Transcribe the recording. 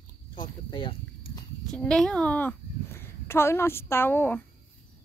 Cho cái tay à. Chị đấy à. Cho nó tao.